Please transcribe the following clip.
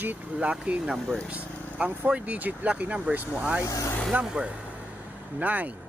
Lucky numbers. Ang 4-digit lucky numbers mo ay number 9,